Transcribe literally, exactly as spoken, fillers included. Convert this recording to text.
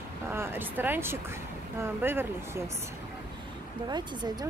Ресторанчик Беверли Хиллз. Давайте зайдем.